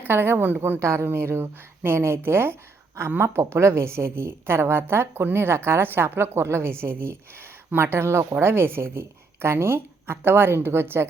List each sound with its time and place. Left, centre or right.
0.0 s a woman's voice: right
0.8 s a woman's voice: right